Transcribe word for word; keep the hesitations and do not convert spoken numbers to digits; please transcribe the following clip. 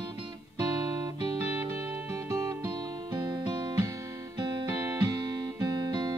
(no speech)